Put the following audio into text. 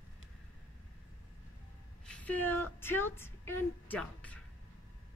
Fill, tilt, and dump.